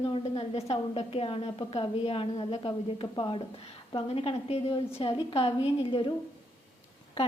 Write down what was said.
കൊണ്ട് നല്ല സൗണ്ടൊക്കെയാണ്, അപ്പോൾ കവിയാണ്, നല്ല കവിതയൊക്കെ പാടും. അപ്പോൾ അങ്ങനെ കണക്ട് ചെയ്ത് വെച്ചാൽ കവി എന്നുള്ളൊരു.